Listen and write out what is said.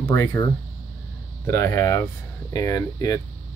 Breaker that I have, and it